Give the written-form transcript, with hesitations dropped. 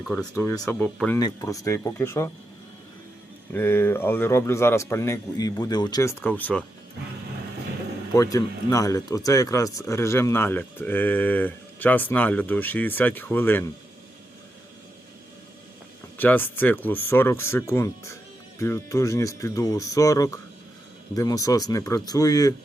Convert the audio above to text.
Користуюся, бо пальник простий поки що. Але роблю зараз пальник, і буде очистка, все. Потім нагляд. Оце якраз режим нагляд. Час нагляду 60 хвилин. Час циклу 40 секунд. Потужність піддуву 40. Димосос не працює.